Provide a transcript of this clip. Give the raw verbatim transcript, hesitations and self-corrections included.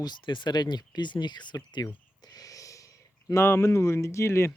Капусти середніх пізніх сортів. На минулій неділі.